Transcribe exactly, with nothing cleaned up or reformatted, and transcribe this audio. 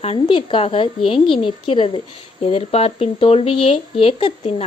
அன்பிற்காக ஏங்கி நிற்கிறது. எதிர்பார்ப்பின் தோல்வியே ஏக்கத்தின்.